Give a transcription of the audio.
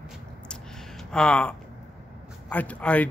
I